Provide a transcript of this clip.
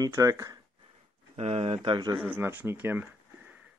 Także ze znacznikiem.